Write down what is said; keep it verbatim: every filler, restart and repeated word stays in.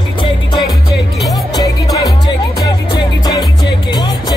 Shake it, shake it, shake it, shake it, shake it, shake it, shake it, shake it, shake it.